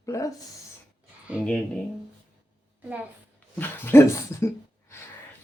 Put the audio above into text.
Plus ఇంకేంటి? Plus. Plus.